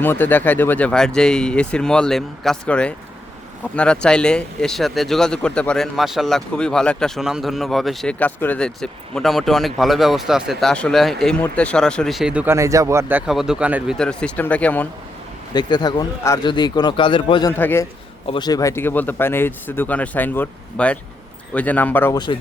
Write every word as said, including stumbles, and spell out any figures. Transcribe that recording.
মুহূর্তে দেখাই দেবো যে ভাইয়ের যেই এসির মোয়াল্লেম কাজ করে, আপনারা চাইলে এর সাথে যোগাযোগ করতে পারেন। মাশাআল্লাহ, খুবই ভালো একটা সুনামধন্যভাবে সে কাজ করে যাচ্ছে, মোটামুটি অনেক ভালো ব্যবস্থা আছে। তা আসলে এই মুহূর্তে সরাসরি সেই দোকানে যাব আর দেখাবো দোকানের ভিতরের সিস্টেমটা কেমন, দেখতে থাকুন। আর যদি কোনো কাজের প্রয়োজন থাকে অবশ্যই ভাইটিকে বলতে পারেন। এই হচ্ছে দোকানের সাইনবোর্ড, ভাইয়ের ওই যে নাম্বার অবশ্যই।